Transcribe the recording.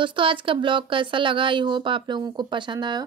दोस्तों आज का ब्लॉग कैसा लगा, I hope आप लोगों को पसंद आया।